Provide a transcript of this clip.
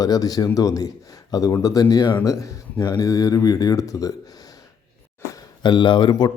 അതിശയം തോന്നി. അതുകൊണ്ട് തന്നെയാണ് ഞാനിതൊരു വീഡിയോ എടുത്തത്. എല്ലാവരും.